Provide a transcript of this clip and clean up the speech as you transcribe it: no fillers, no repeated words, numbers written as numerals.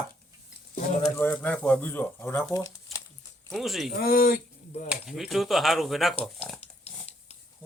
એટલો એક નાખો, આ બીજો હવે નાખો. શું છે ઈ? મીઠું તો સારું ભાઈ, નાખો.